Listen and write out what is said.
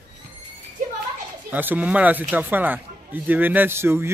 En ce moment-là, cet enfant-là, il devenait sérieux.